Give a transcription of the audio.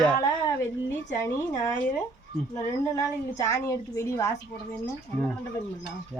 நாளை வெள்ளி, சனி, ஞாயிறு, இன்னும் 2 நாள் இங்க சாணி எடுத்து வெளியே வாசி போட வேணும். என்ன பண்றது?